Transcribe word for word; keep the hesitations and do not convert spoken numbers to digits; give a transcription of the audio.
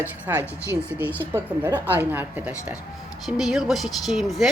Sadece cinsi değişik, bakımları aynı arkadaşlar. Şimdi yılbaşı çiçeğimize.